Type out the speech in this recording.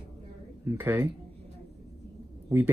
Okay? We